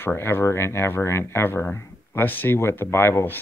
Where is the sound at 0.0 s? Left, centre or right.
Left.